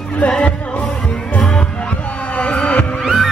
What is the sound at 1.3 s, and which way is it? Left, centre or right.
Heart sounds, left.